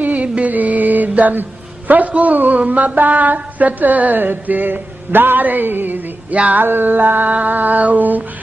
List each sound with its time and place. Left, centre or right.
0.0 s mantra: right
1.9 s speech: right
6.3 s a sound: right
6.6 s speech: right